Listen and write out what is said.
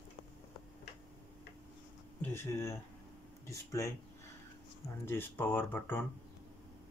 This is a display and this power button.